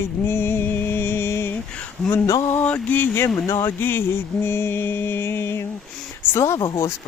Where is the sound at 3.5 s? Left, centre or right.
Left.